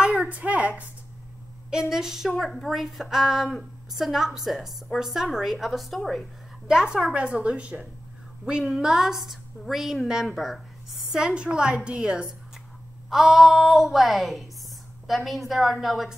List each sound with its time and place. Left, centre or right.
0.0 s a sound: centre
1.7 s a woman's voice: centre
6.7 s a woman's voice: centre